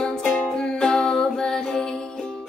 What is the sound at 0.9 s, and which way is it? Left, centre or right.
Music, centre.